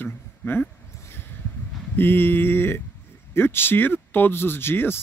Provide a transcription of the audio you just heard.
né? E eu tiro todos os dias.